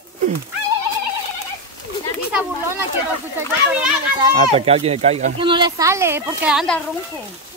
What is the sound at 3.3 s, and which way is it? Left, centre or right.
A child's voice, centre.